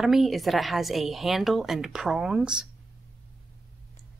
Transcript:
Is that it has a handle and prongs.